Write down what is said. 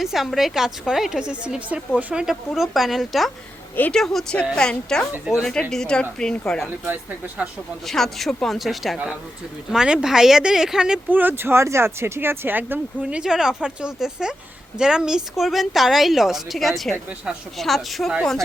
আমরা এই কাজ করা, এটা হচ্ছে স্লিভসের পোর্শন, এটা পুরো প্যানেলটা, এটা হচ্ছে প্যান্টটা, ওড়নাটা ডিজিটাল প্রিন্ট করা। অনলি প্রাইস থাকবে 750। 750 টাকা। কালার হচ্ছে দুইটা। মানে ভাইয়াদের এখানে পুরো ঝড় যাচ্ছে, ঠিক আছে, একদম ঘূর্ণিঝড় অফার চলতেছে, যারা মিস করবেন তারাই লস, ঠিক আছে। 750। 750।